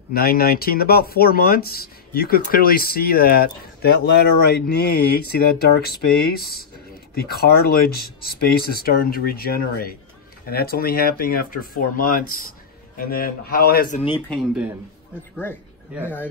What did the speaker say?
9/19, about 4 months. You could clearly see that that laterite knee, see that dark space? The cartilage space is starting to regenerate. And that's only happening after 4 months. And then how has the knee pain been? It's great. Yeah.